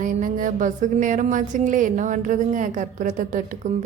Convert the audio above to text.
என்னங்க பஸ்ஸுக்கு நேரமாச்சுங்களே, என்ன பண்ணுறதுங்க? கற்பூரத்தை தொட்டு கும்பிட்டு.